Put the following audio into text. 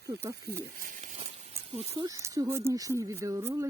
То так є. Отож, сьогоднішній відеоролик.